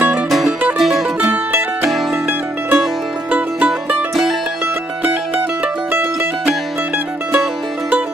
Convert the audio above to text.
(no speech)